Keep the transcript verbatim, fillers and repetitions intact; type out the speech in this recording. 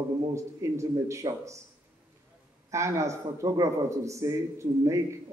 The most intimate shots. And as photographers would say, to make.